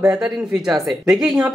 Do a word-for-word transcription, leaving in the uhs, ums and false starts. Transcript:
बेहतरीन फीचर्स है। देखिए यहाँ।